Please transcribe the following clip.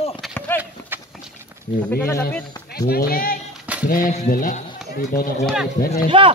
Jeremias, 2, 3, wala. Rebound nakuha ni Perez.